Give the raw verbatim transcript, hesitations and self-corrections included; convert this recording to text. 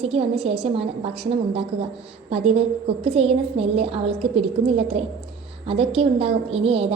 വന്ന ശേഷമാണ് ഭക്ഷണം ഉണ്ടാക്കുക പതിവ്. കുക്ക് ചെയ്യുന്ന സ്മെല്ല് അവൾക്ക് പിടിക്കുന്നില്ലത്രേ. അതൊക്കെ ഉണ്ടാകും. ഇനി.